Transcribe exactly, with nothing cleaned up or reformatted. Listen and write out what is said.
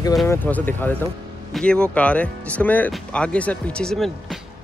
के बारे में मैं थोड़ा सा दिखा देता हूँ। ये वो कार है जिसको मैं आगे से पीछे से मैं।